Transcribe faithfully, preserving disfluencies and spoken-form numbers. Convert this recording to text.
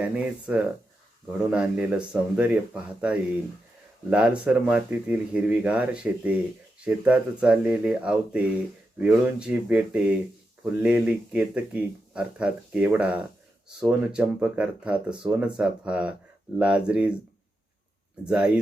त्यानेच घडून आणलेलं सौंदर्य पाहता येईल. लालसर मातीतील हिरवीगार शेते, शेतात चाललेले आवते, वेळूंची बेटे, फुललेली केतकी अर्थात केवडा, सोनचंपक अर्थात सोनचाफा, लाजरी जाई.